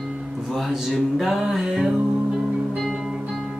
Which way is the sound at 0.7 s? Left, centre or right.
Centre.